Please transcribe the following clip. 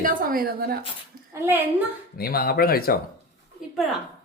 സമയം അന്നേരം. അല്ല, എന്നാ? നീ മാങ്ങാപ്പഴം കഴിച്ചോ? ഇപ്പഴാ?